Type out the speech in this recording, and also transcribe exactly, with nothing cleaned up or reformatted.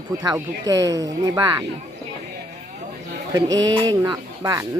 ผู้เฒ่าผู้แก่ในบ้าน เพิ่นเองเนาะบ้าน